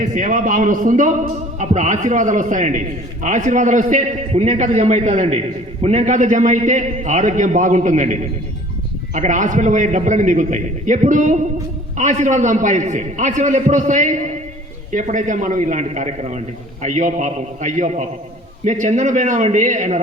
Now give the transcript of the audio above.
సేవా భావన వస్తుందో అప్పుడు ఆశీర్వాదాలు వస్తాయండి. ఆశీర్వాదాలు వస్తే పుణ్యం ఖాతా జమ అవుతుందండి. పుణ్యం ఖాతా జమ అయితే ఆరోగ్యం బాగుంటుందండి. అక్కడ హాస్పిటల్ పోయే డబ్బులన్నీ మిగులుతాయి. ఎప్పుడు? ఆశీర్వాదాలు సంపాదిస్తే. ఆశీర్వాదాలు ఎప్పుడు వస్తాయి? ఎప్పుడైతే మనం ఇలాంటి కార్యక్రమం అండి, అయ్యో పాపం, అయ్యో పాపం, మేము చందన పోయినామండి, ఆయన.